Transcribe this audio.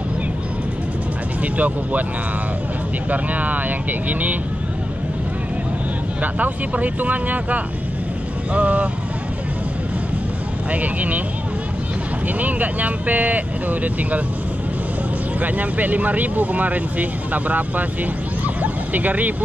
Nah, di situ aku buatnya stikernya yang kayak gini. Nggak tahu sih perhitungannya kak. Kayak gini. Ini nggak nyampe, aduh udah tinggal nggak nyampe 5.000 kemarin sih, entah berapa sih, 3.000.